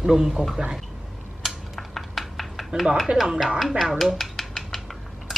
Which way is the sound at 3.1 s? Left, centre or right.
Right.